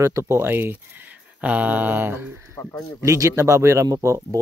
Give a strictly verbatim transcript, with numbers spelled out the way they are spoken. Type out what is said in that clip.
Ito po ay ah, legit na baboy ramo po.